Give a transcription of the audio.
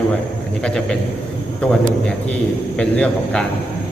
ด้วย อันนี้ก็จะเป็นตัวหนึ่งเนี่ยที่เป็นเรื่องของการ